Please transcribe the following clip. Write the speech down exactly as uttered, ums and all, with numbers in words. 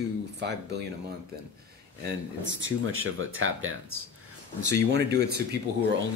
Five billion a month, and and it's too much of a tap dance. And so you want to do it to people who are only.